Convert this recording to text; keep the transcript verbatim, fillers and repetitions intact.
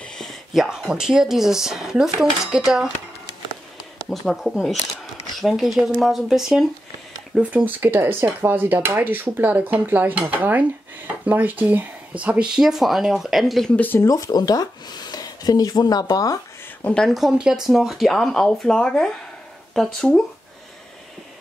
Ja, und hier dieses Lüftungsgitter. Muss mal gucken, ich schwenke hier so mal so ein bisschen. Lüftungsgitter ist ja quasi dabei. Die Schublade kommt gleich noch rein. Mache ich die, jetzt habe ich hier vor allen Dingen auch endlich ein bisschen Luft unter. Finde ich wunderbar. Und dann kommt jetzt noch die Armauflage dazu.